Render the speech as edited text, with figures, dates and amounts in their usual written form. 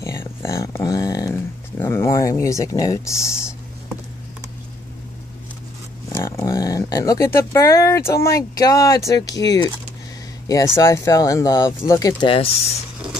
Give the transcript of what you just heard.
You have that one. More music notes. That one. And look at the birds. Oh my God, so cute. Yeah, so I fell in love. Look at this.